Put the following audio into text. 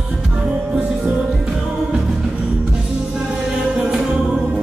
Arroubos de solidão, versos da velha canção.